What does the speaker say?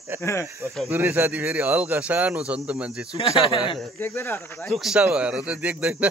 कुर्ने साथी फेरि हल्का सानो छ नि त मान्छे, चुक्सा भएर चाहिँ देख्दैन।